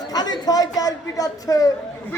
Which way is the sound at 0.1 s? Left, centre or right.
Left.